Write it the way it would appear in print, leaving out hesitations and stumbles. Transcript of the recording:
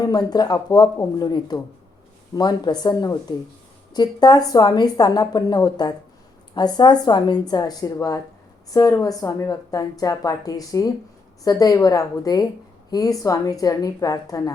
मंत्र आपोआप उमलून येतो. मन प्रसन्न होते. चित्तात स्वामी स्थानापन्न होतात. असा स्वामींचा आशीर्वाद सर्व स्वामी भक्तांच्या पाठीशी सदैव राहू दे, ही स्वामीचरणी प्रार्थना.